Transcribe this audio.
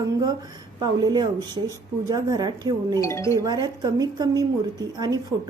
भंग पावलेले अवशेष पूजा घरात ठेवू नये. देवाऱ्यात कमीत कमी मूर्ती आणि फोटो.